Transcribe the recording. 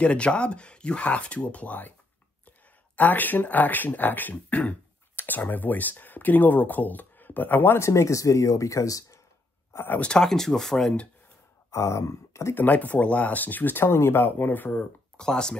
Get a job, you have to apply. Action, action, action. Sorry, my voice. I'm getting over a cold. But I wanted to make this video because I was talking to a friend, I think the night before last, and she was telling me about one of her classmates.